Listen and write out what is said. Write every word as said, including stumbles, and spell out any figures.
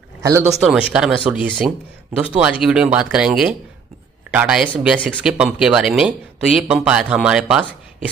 Hello दोस्तों, नमस्कार, मैं सुरजीत सिंह। दोस्तों आज की वीडियो में बात करेंगे Tata S B S six के पंप के बारे में। तो ये पंप आया था हमारे पास।